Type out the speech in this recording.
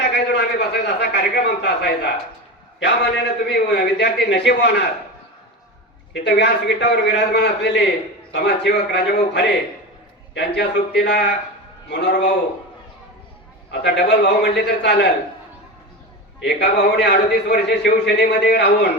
टाकायचो आणि आम्ही बसायचो, असा कार्यक्रम आमचा असायचा. त्या मानाने तुम्ही विद्यार्थी नशीबवान आहात. इथं व्यासपीठावर विराजमान असलेले समाजसेवक राजाभाऊ खरे, त्यांच्या सोबतीला मनोहर भाऊ, आता डबल भाऊ म्हणले तर चालेल. एका भाऊने 38 वर्षे शिवसेनेमध्ये राहून.